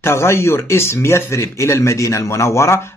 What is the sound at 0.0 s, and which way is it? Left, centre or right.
Speech, left.